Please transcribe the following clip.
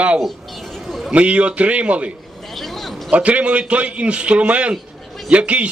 Ми її отримали. Отримали той інструмент, який